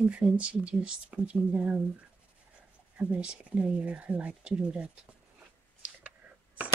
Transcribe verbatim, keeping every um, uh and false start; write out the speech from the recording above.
Fancy, just putting down a basic layer. I like to do that.